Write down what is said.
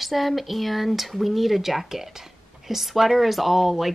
Them, and we need a jacket. His sweater is all like